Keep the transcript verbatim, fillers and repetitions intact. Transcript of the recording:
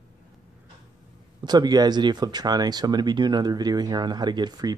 What's up, you guys? Idiot Fliptroniks. So I'm going to be doing another video here on how to get free